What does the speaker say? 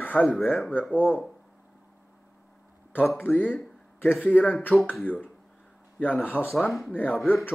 Halve ve o tatlıyı kesiren çok yiyor. Yani Hasan ne yapıyor?